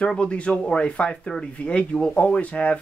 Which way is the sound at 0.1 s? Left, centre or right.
Left.